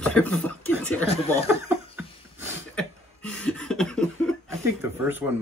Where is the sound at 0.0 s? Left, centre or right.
Centre.